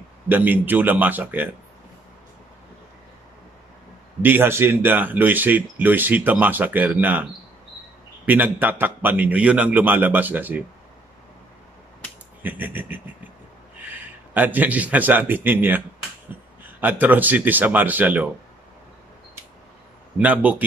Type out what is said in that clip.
The Mendiola Massacre. The Hacienda Luisita Massacre na pinagtatakpan ninyo. Yun ang lumalabas kasi. At yung sinasabi ninyo, atrocity sa martial law, nabuki.